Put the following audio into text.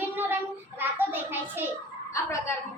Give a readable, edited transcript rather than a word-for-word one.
જમીનનો રંગ રાતો દેખાય છે. આ પ્રકારની.